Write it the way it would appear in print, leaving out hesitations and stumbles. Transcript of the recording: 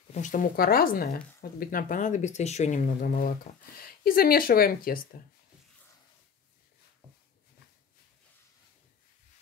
Потому что мука разная. Может быть, нам понадобится еще немного молока. И замешиваем тесто.